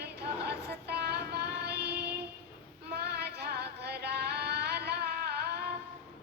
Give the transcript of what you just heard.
असता बाई माझ्या घराला.